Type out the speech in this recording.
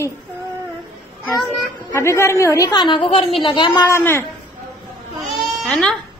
अभी गर्मी हो रही, कान्हा को गर्मी लगा है माला में, है ना?